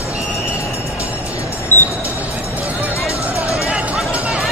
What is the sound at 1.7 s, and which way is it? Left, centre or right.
Vehicle, left.